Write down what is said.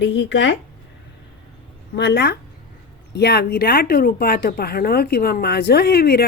तरीही काय, मला या विराट रूपात पाहणं किंवा माझं हे विराट.